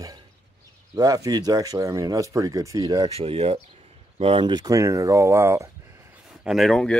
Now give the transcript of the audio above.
That feed's actually, I mean, that's pretty good feed actually yet. But I'm just cleaning it all out. And they don't get